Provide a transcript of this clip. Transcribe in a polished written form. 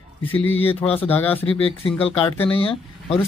इसीलिए ये थोड़ा सा धागा सिर्फ एक सिंगल काटते नहीं है। और उस